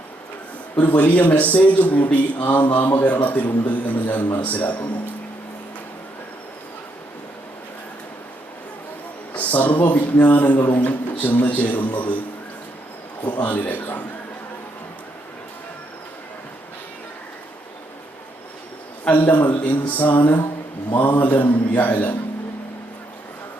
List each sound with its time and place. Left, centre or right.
0.9 s a man's voice: left
9.3 s speech: left
13.2 s speech: left
19.1 s speech: left